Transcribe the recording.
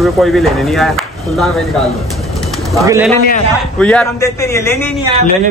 कोई भी लेने नहीं आया। सुल्तान भाई निकाल दो। लेने नहीं आया यार, हम देते नहीं है, लेने ही नहीं आया। लेने।